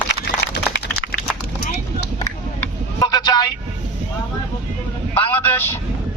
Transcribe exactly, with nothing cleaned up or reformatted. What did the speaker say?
বলতে চাই, বাংলাদেশ।